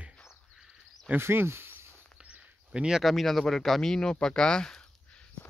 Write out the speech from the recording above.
En fin, venía caminando por el camino para acá.